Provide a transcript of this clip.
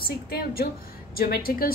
सीखते हैं जो ज्योमेट्रिकल।